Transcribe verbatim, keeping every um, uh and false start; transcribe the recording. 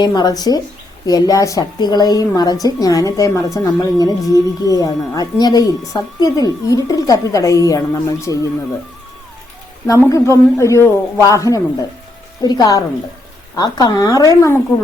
മറച്ച്, എല്ലാ ശക്തികളെയും മറച്ച്, ജ്ഞാനത്തെ മറച്ച് നമ്മളിങ്ങനെ ജീവിക്കുകയാണ്. അജ്ഞതയിൽ, സത്യത്തിൽ ഇരുട്ടിൽ തപ്പി തടയുകയാണ് നമ്മൾ ചെയ്യുന്നത്. നമുക്കിപ്പം ഒരു വാഹനമുണ്ട്, ഒരു കാറുണ്ട്. ആ കാറേ നമുക്കുള്ളൂ.